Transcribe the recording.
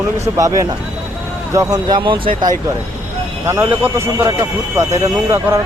কোনো কিছু ভাবে না, যখন যেমন চাই তাই করে। তা নাহলে কত সুন্দর একটা ফুটপাত, এটা নোংরা করার।